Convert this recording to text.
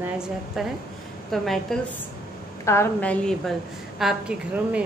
बनाया जाता है। तो metals are malleable. आपके घरों में।